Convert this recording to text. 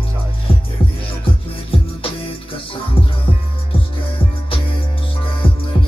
Я вижу, как медленно тлеет Кассандра. Пускай она тлеет, пускай она.